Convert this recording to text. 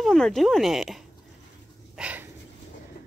Of them are doing it.